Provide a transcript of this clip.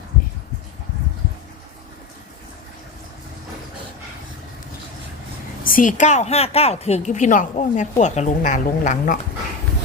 4959 ถืกอยู่พี่น้อง โอ้ย แม่ครัวก็หลงหน้าหลงหลังเนาะ